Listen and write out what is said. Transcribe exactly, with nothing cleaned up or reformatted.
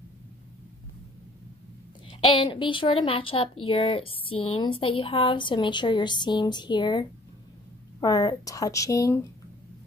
And be sure to match up your seams that you have. So make sure your seams here are touching.